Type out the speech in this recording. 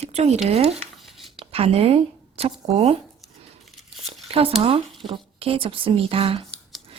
색종이를 반을 접고 펴서 이렇게 접습니다.